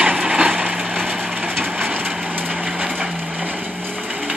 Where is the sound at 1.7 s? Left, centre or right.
Right.